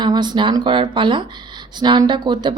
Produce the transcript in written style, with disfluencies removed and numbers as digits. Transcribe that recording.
আমার স্নান করার পালা। স্নানটা করতে।